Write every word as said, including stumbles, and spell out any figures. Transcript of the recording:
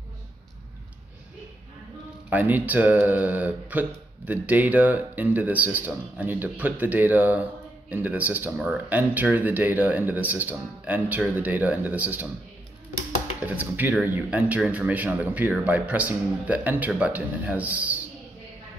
I need to put the data into the system. I need to put the data into the system, or enter the data into the system. Enter the data into the system. If it's a computer, you enter information on the computer by pressing the enter button. It has